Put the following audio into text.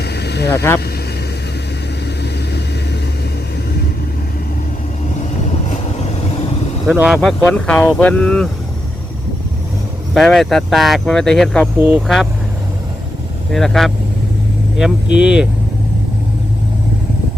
นี่แหละครับ เพิ่นออกมาขนเข่าเพิ่น ไปไว้ตาตากไปไว้แต่เฮ็ดข้าวปูครับ นี่แหละครับ เอ็มกี